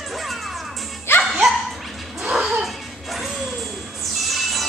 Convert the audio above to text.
Ja! Ja.